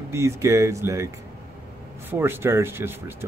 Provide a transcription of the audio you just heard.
These guys like 4 stars just for